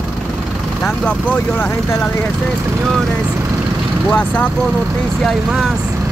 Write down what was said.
Dando apoyo a la gente de la DGC, señores. WhatsApp, noticias y más.